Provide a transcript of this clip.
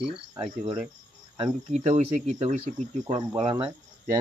আইসি পরে আমি কিতা হয়েছে কিতা হয়েছে কিছু বলা নাই।